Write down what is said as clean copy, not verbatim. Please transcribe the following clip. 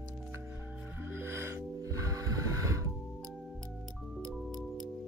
(no speech)